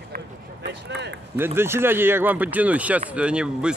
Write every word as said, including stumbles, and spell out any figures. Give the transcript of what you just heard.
Начинаем. Начинайте, я к вам подтянусь. Сейчас они быстро.